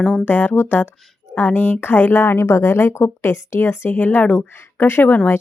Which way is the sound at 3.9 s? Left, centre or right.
Left.